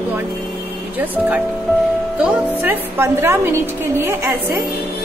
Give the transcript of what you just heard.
Want, you just cut. तो सिर्फ 15 minute के लिए ऐसे।